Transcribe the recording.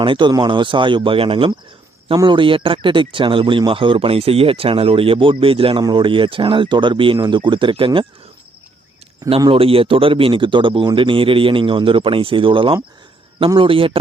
அனைத்து விதமான விவசாய உபகரணங்களும் நம்மளுடைய Tractor Tech channel மூலியமாக விற்பனை செய்ய சேனலுடைய போர்ட் பேஜில் நம்மளுடைய சேனல் தொடர்பு எண் வந்து கொடுத்துருக்கேங்க. நம்மளுடைய தொடர்பு எண்ணுக்கு தொடர்பு கொண்டு நேரடியாக நீங்கள் வந்து விற்பனை செய்து கொள்ளலாம். நம்மளுடைய.